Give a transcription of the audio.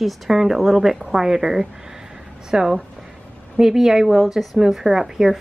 She's turned a little bit quieter. So maybe I will just move her up here.